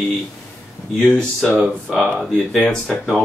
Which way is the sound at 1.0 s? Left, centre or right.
Left.